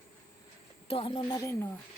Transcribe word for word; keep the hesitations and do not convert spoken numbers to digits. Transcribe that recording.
Ito ano na rin, oh.